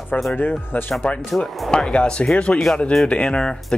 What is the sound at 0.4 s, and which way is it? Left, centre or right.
Speech, left.